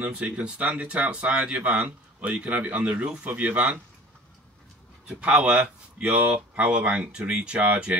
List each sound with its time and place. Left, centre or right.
0.0 s speech: right
5.0 s speech: centre